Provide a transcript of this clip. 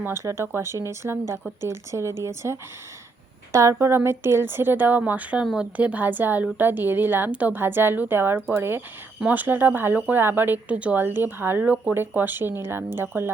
মশলাটা কষিয়ে নিয়েছিলাম, দেখো তেল ছেড়ে দিয়েছে। তারপর আমি তেল ছেড়ে দেওয়া মশলার মধ্যে ভাজা আলুটা দিয়ে দিলাম। তো ভাজা আলু দেওয়ার পরে মশলাটা ভালো করে আবার একটু জল দিয়ে ভালো করে কষিয়ে নিলাম। দেখো।